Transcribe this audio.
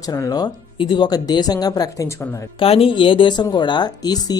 సంవత్సరంలో ఇది ఒక దేశంగా ప్రకటించుకున్నారు. కానీ ఏ దేశం కూడా ఈ సీ